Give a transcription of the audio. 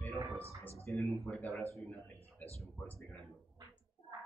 Pero pues les extienden un fuerte abrazo y una felicitación por este gran logro.